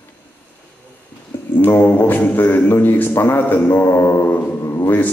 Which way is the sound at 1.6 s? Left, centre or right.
Left.